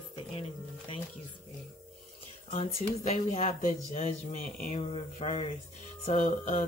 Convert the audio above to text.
The energy. Thank you, Spirit. On Tuesday, we have the Judgment in reverse. So